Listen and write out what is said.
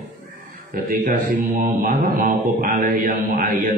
Ketika si mauquf alaih yang muayyan.